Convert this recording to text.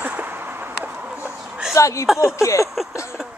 Saggy bucket.